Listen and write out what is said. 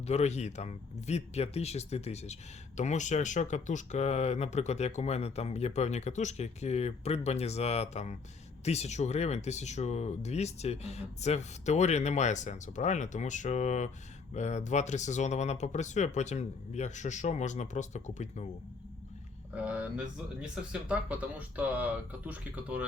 Дорогі, там від 5-6 тисяч. Тому що якщо катушка, наприклад, як у мене там є певні катушки, які придбані за там 1000 гривень, 1200, Мгм. Це в теорії не має сенсу, правильно? Тому що 2-3 сезони вона попрацює, потім, якщо що, можна просто купити нову. Не совсем так, потому что катушки, которые